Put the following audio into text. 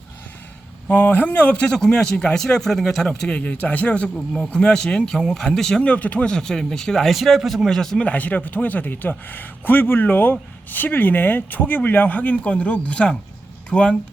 협력업체에서 구매하신, 그러니까 RC라이프라든가 다른 업체가 얘기했죠. RC라이프에서 뭐 구매하신 경우 반드시 협력업체 통해서 접수해야 됩니다. 그래서 RC라이프에서 구매하셨으면 RC라이프 통해서 되겠죠. 구입일로 10일 이내에 초기 불량 확인건으로 무상 교환.